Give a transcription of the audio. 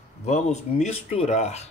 Vamos misturar.